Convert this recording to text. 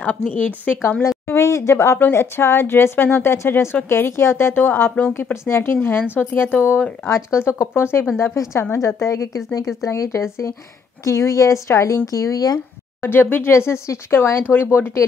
अपनी एज से कम लगे। जब आप लोगों ने अच्छा ड्रेस पहना होता है, अच्छा ड्रेस को कैरी किया होता है, तो आप लोगों की पर्सनैलिटी इन्हेंस होती है। तो आजकल तो कपड़ों से ही बंदा पहचाना जाता है कि किसने किस तरह की ड्रेसिंग की हुई है, स्टाइलिंग की हुई है। और जब भी ड्रेसेस स्टिच करवाएं थोड़ी बहुत डिटेल।